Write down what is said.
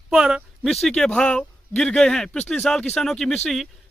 पर मिर्ची के भाव गिर गए हैं। पिछले साल किसानों की मिर्ची